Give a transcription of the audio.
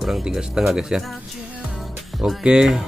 Kurang 3,5 guys ya. Oke.